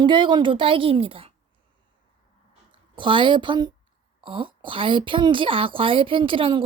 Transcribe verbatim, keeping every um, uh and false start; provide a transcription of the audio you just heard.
동결건조 딸기입니다. 과일 편, 어? 과일 편지? 아, 과일 편지라는 거.